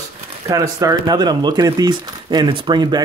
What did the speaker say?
Kind of start now that I'm looking at these and it's bringing back